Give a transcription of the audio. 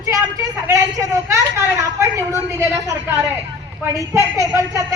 आमचे सगळ्यांचे नोकर, कारण आपण निवडून दिलेलं सरकार आहे. पण इथे टेबलच्या.